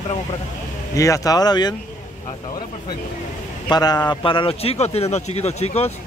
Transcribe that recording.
Entramos por acá. ¿Y hasta ahora bien? Hasta ahora perfecto. Para los chicos, ¿tienen dos chiquitos chicos?